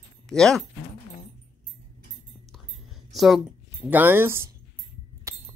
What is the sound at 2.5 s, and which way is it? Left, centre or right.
Whispering, centre.